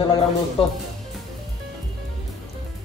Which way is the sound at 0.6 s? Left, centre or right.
Centre.